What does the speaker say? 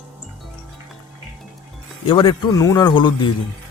এবার একটু নুন আর হলুদ দিয়ে দিন।